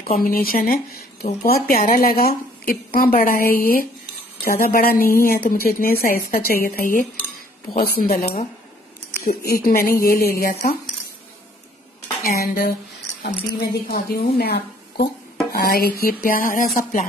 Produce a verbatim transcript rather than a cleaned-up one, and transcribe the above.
Combination है, तो बहुत प्यारा लगा। इतना बड़ा है ये, ज्यादा बड़ा नहीं है, तो मुझे इतने साइज का चाहिए था, ये बहुत सुंदर लगा। तो एक मैंने ये ले लिया था। एंड अभी मैं दिखाती हूँ मैं आपको एक ये प्यारा सा प्लांट।